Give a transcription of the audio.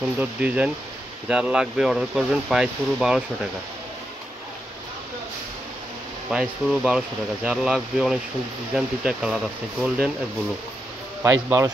সুন্দর ডিজাইন, যার লাগবে অর্ডার করবেন। প্রাইস পুরো 1200 টাকা, প্রাইস পুরো 1200 টাকা। যার লাগবে অনেক সুন্দর ডিজাইন, দুইটা কালার আছে, গোল্ডেন আর ব্লু। প্রাইস 1200।